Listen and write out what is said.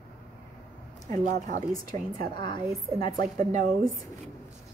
I love how these trains have eyes, and that's like the nose.